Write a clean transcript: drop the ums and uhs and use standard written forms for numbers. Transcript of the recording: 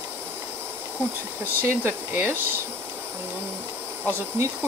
goed gesinterd is. En als het niet goed